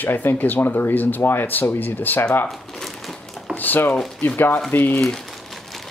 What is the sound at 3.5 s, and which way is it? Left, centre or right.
Speech, left.